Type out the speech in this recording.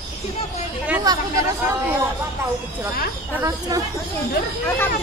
Bu, aku terus Bu. Tahu kejrot. Terus.